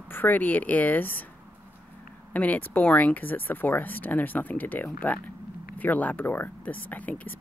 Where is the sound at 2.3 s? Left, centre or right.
Left.